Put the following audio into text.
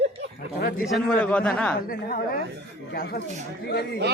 Competition বলে কথা না।